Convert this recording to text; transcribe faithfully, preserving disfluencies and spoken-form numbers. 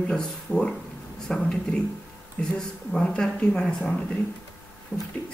Plus four, seventy-three. This is one thirty minus seventy-three, fifty.